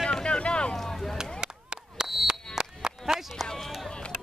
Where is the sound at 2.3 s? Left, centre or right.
Right.